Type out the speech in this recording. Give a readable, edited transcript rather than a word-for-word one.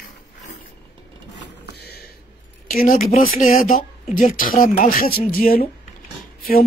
كاين هاد ال bracelet هذا ديال التخرام مع الخاتم ديالو فيهم.